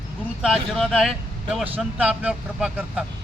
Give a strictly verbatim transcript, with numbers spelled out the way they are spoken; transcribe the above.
गुरुचा आशीर्वाद आहे तेव्हा संत आपल्यावर कृपा करतात.